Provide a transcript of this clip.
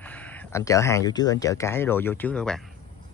Anh chở hàng vô trước, anh chở cái đồ vô trước rồi các bạn.